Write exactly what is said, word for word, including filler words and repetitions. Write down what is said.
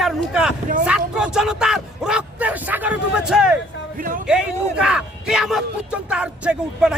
নৌকা ছাত্র জনতার রক্তের সাগরে ডুবেছে। এই নৌকা কিয়ামত পর্যন্ত আর জেগে উঠবে না।